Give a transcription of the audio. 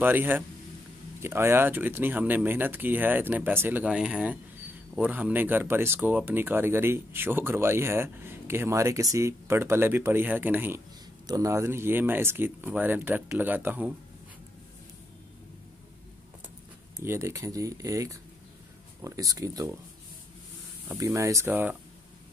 बारी है कि आया जो इतनी हमने मेहनत की है, इतने पैसे लगाए हैं और हमने घर पर इसको अपनी कारीगरी शो करवाई है कि हमारे किसी पड़ पले भी पड़ी है कि नहीं। तो नाज़रीन ये मैं इसकी वायरें डायरेक्ट लगाता हूँ। ये देखें जी, एक और इसकी दो। अभी मैं इसका